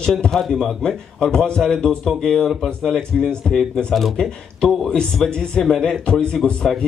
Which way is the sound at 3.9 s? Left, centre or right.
Centre.